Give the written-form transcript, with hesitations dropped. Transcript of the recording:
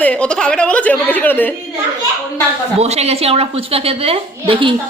ও তো খাবে না বলেছে, ওকে বেশি করে দে। বসে গেছি আমরা ফুচকা খেতে, দেখি।